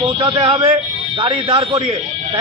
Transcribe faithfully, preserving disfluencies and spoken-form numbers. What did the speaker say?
পৌঁছাতে হবে গাড়ি দাঁড় করিয়ে।